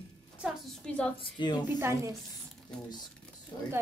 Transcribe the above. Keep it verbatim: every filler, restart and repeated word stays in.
Just to squeeze out the Still, bitterness. Then we sorry.